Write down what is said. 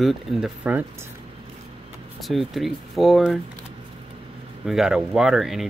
Root in the front. 2, 3, 4. We got a water energy.